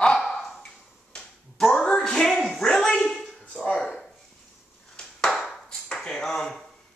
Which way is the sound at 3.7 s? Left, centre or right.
Centre.